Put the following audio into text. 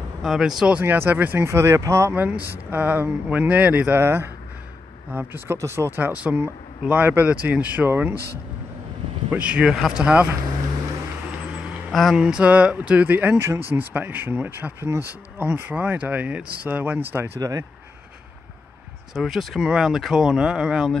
I've been sorting out everything for the apartment. We're nearly there. I've just got to sort out some liability insurance, which you have to have, and do the entrance inspection, which happens on Friday. It's Wednesday today. So we've just come around the corner, around